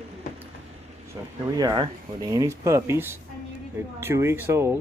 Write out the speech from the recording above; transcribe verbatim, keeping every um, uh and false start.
So here we are with Annie's puppies. They're two weeks old.